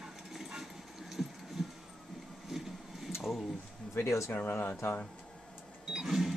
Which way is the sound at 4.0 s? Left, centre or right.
Left.